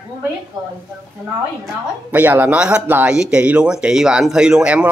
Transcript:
Cũng biết rồi, nói gì mà nói. Bây giờ là nói hết lời với chị luôn á, chị và anh Phi luôn, em.